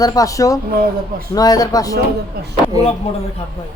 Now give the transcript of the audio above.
500। 9500। 9500। 9500। গোলাপ মডেলের খাট ভাই।